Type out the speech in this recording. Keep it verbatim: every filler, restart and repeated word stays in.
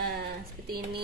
Nah, seperti ini.